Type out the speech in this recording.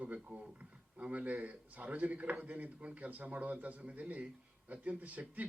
ಬೇಕು. ಆಮೇಲೆ ಸಾರ್ವಜನಿಕರ ಮಧ್ಯೆ ನಿಂತ್ಕೊಂಡು ಕೆಲಸ ಮಾಡುವಂಥ ಸಮಯದಲ್ಲಿ ಅತ್ಯಂತ ಶಕ್ತಿ.